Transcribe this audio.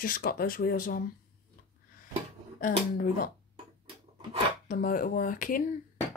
Just got those wheels on and we got the motor working.